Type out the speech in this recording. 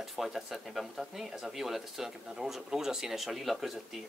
Fajtát szeretném bemutatni. Ez a violett, ez tulajdonképpen a rózsaszín és a lila közötti.